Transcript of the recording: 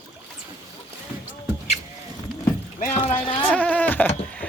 ไม่เอาอะไรนะ